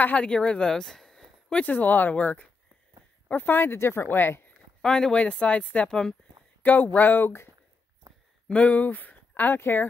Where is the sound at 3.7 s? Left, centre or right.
Left.